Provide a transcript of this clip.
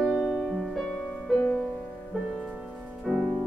(no speech)